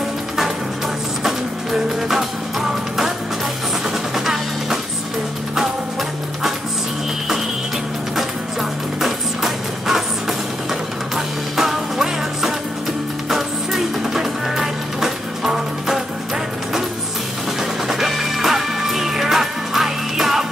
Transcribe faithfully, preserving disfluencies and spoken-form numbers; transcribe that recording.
Night was to turn off all the lights, and it's been a web unseen in the dark. It's quite a scene. Unaware the people sleeping light with all the bedroom secret. Look up here, up high up.